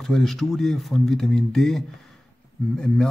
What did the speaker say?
Aktuelle Studie von Vitamin D im